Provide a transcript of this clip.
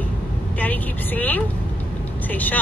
Daddy keeps singing? Say shush.